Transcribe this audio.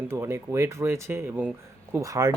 কিন্তু অনেক ওয়েট রয়েছে এবং খুব হার্ডি।